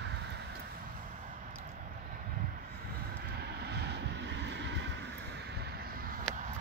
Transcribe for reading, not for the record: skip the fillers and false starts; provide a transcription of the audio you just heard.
(no speech)